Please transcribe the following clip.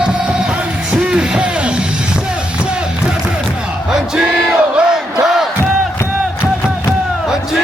안치홍 짜짜짜짜짜. 안치홍 안타! 안치홍.